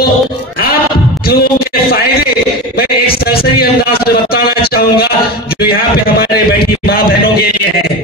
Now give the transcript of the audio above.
आप लोगों के फायदे मैं एक सरसरी अंदाज में बताना चाहूंगा जो यहाँ पे हमारे बैठी माँ बहनों के लिए है।